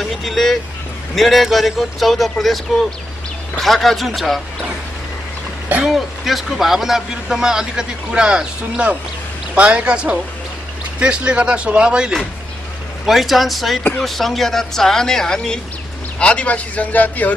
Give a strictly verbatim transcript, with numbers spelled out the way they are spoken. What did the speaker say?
समितिले निर्णय गरेको चौध प्रदेशको खाका जुन छ त्यो त्यसको भावना विरुद्धमा अलिकति कुरा सुन्न पाएका छौँ। त्यसले गर्दा स्वभावैले पहिचान सहितको सङ्घीयता चाहने हामी आदिवासी जनजातिहरू।